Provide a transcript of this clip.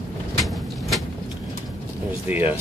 There's the